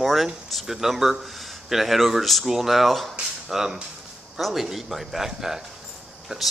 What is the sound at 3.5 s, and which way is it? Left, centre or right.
Speech, centre.